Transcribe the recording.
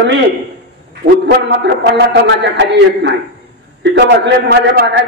कमी उत्पन्न मात्र 50 टनाच्या खाली येत नाही. तिथं बसलेत माझ्या बागायत.